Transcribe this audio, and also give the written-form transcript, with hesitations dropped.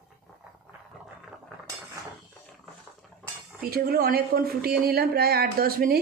পিঠেগুলো অনেকক্ষণ ফুটিয়ে নিলাম, প্রায় 8-10 মিনিট।